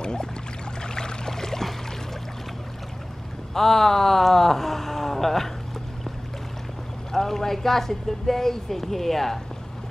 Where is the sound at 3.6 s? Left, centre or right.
Centre.